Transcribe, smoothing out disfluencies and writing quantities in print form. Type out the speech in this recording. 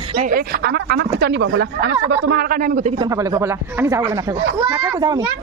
এই আমাক পিটন দিব ব'লা, আমাক চবক তোমাৰ কাৰণে আমি গোটেই পিটন খাব লাগিব। ব'লা, আমি যাওঁ ব'লা, নাথাকো, নাথাকো, যাওঁ আমি।